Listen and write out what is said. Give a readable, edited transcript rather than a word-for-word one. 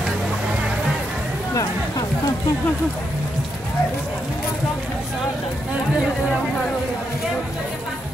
Vamos, vamos, vamos, vamos.